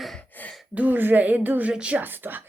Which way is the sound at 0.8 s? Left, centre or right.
Right.